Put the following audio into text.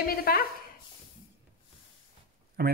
Me the back. I mean,